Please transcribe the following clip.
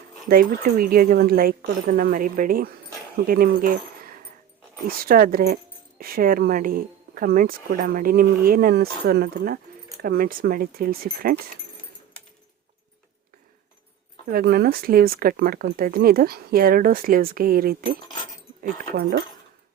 ದಯವಿಟ್ಟು ವಿಡಿಯೋಗೆ ಒಂದು ಲೈಕ್ ಕೊಡೋದನ್ನು ಮರಿಬೇಡಿ. ಹೀಗೆ ನಿಮಗೆ ಇಷ್ಟ ಆದರೆ ಶೇರ್ ಮಾಡಿ, ಕಮೆಂಟ್ಸ್ ಕೂಡ ಮಾಡಿ. ನಿಮ್ಗೆ ಏನು ಅನ್ನಿಸ್ತು ಅನ್ನೋದನ್ನು ಕಮೆಂಟ್ಸ್ ಮಾಡಿ ತಿಳಿಸಿ ಫ್ರೆಂಡ್ಸ್. ಇವಾಗ ನಾನು ಸ್ಲೀವ್ಸ್ ಕಟ್ ಮಾಡ್ಕೊತಾ ಇದ್ದೀನಿ. ಇದು ಎರಡು ಸ್ಲೀವ್ಸ್ಗೆ ಈ ರೀತಿ ಇಟ್ಕೊಂಡು.